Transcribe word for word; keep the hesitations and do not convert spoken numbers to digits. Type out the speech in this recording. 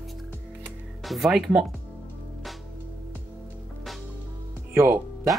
Vikemon. Yo, that